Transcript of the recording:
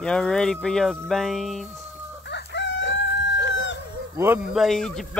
Y'all ready for your beans? What made you